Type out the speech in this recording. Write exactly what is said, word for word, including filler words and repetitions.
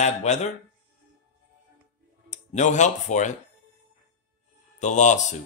Weather? No help for it. The lawsuit.